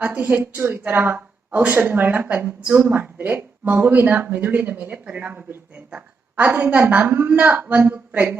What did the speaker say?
ಅತಿ ಹೆಚ್ಚು ಈ ತರ ಔಷಧಗಳನ್ನ ಕನ್ಸ್ಯೂಮ್ ಮಾಡಿದ್ರೆ ಮಗುವಿನ ಮೆದುಳಿನ ಮೇಲೆ ಪರಿಣಾಮ ಬೀರುತ್ತೆ ಅಂತ. ಆದ್ರಿಂದ ನನ್ನ ಒಂದು.